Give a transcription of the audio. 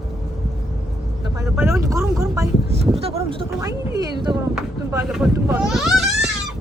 পাই পাই, গরম গরম পাই, জুতা গরম, জুতা গরম, আই জুতা গরম। তুমি পাই, তুমি পাও।